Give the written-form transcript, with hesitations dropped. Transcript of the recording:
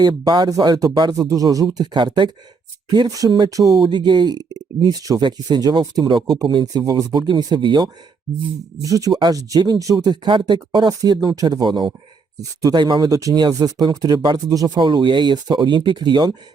Bardzo, ale to bardzo dużo żółtych kartek. W pierwszym meczu Ligi Mistrzów, jaki sędziował w tym roku pomiędzy Wolfsburgiem i Sevillą, wrzucił aż 9 żółtych kartek oraz jedną czerwoną. Tutaj mamy do czynienia z zespołem, który bardzo dużo fauluje, jest to Olympique Lyon.